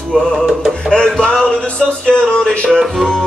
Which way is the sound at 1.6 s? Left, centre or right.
Left.